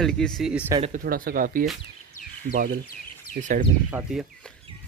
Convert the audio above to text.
हल्की सी इस साइड पे थोड़ा सा काफ़ी है बादल, इस साइड पे काफ़ी है।